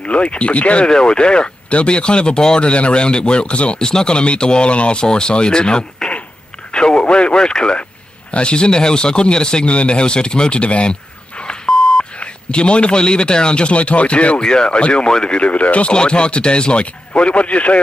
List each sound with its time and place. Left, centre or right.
0.0 s speech: left
0.8 s a man's voice: left
2.6 s a man's voice: left
3.7 s speech: left
6.7 s radio: left
8.3 s speech: left
9.7 s a sound: left
12.2 s a man's voice: left
14.4 s a man's voice: left
15.5 s speech: left
15.9 s a man's voice: left